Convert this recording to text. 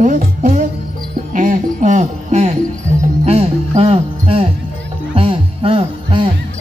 E O E E O E E O E.